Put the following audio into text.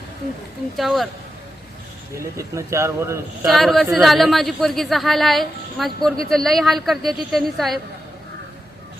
तुमच्यावर. गेले तिथनं 4 वर्ष. 4 वर्ष झालं माझी पोरगीचा हाल आहे. माझी पोरगीचं लई हाल करते ती त्यांनी साहेब.